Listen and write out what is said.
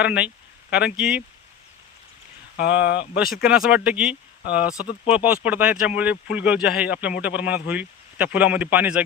कारण नाही, कारण की बऱ्याच शेतकऱ्यांना असं वाटतं की सतत पाऊस पडत आहे, त्याच्यामुळे फुलगळ जे आहे आपल्या मोठ्या प्रमाणात होईल, त्या फुलामध्ये पाणी.